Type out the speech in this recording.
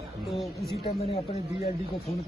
तो उसी टाइम मैंने अपने BLD को फोन।